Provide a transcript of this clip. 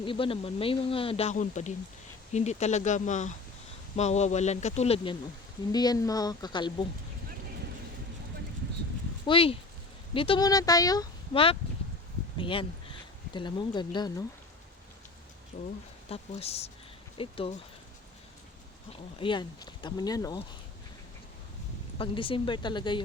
Iba naman, may mga dahon pa din. Hindi talaga mawawalan. Katulad niyan, oh. Hindi yan makakalbo. Uy, dito muna tayo, Mac. Ayan. Dala mo, ang ganda, no? So, tapos, ito. Oo, ayan. Kita mo niyan, oh. Pang December talaga yun.